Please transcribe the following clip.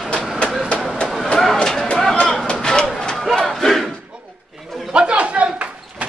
Watch out, Shelly!